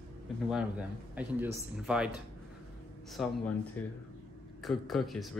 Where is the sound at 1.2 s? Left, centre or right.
Centre.